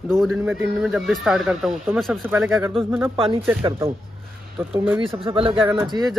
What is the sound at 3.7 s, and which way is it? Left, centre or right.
Speech, centre.